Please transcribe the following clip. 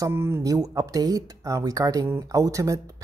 Some new update regarding Ultimate.